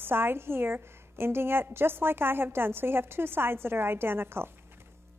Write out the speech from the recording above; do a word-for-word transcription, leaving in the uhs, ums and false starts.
Side here, ending it just like I have done. So you have two sides that are identical.